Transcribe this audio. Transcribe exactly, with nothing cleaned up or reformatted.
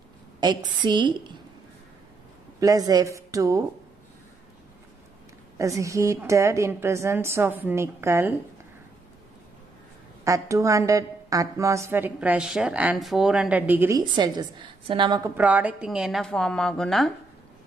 X C plus F two is heated in presence of nickel at two hundred atmospheric pressure and four hundred degree Celsius. So நமக்கு product இங்கே என்ன form ஆகும்னா?